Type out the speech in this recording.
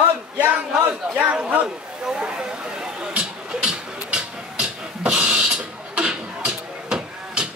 Hưng, Giang Hưng, Giang Hưng.